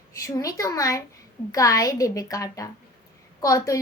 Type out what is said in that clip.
শুনে তোমার গায়ে দেবে কাটা। কত।